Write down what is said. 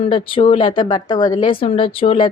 ఉండొచ్చు, లేకపోతే భర్త వదిలేసి ఉండొచ్చు, లేకపోతే.